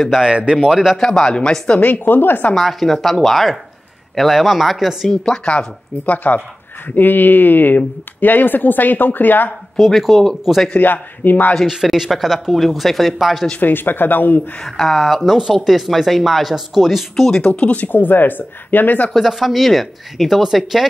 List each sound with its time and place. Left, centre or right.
0.2 s a man's voice: right
0.9 s speech: centre
1.8 s speech: left
2.5 s speech: centre
5.1 s speech: centre
6.0 s speech: left
9.8 s speech: centre
10.8 s speech: left
11.6 s speech: centre
13.6 s speech: left
14.6 s speech: centre
17.4 s speech: left
17.8 s speech: left
19.1 s speech: centre